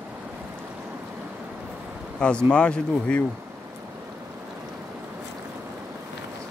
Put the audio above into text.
As margens do rio.